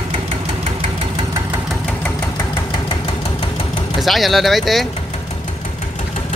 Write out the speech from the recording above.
Sáng nhận lên đây mấy tiếng?